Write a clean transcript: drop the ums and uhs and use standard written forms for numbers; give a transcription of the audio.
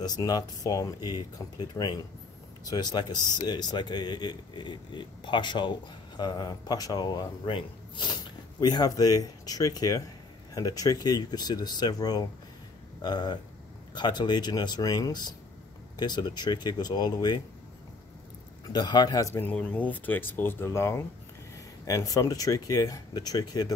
Does not form a complete ring. So it's like a partial ring. We have the trachea, and the trachea, you could see the several cartilaginous rings. Okay, so the trachea goes all the way. The heart has been removed to expose the lung, and from the trachea.